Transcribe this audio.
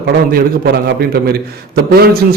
படம் வந்து எடுக்க போறாங்க அப்படின்ற மாதிரி. த பர்ஜ்னு.